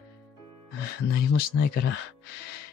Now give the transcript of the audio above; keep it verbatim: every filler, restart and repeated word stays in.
何もしないから。